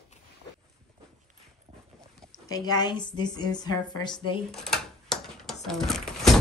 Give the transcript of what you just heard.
Okay guys, this is her first day. So.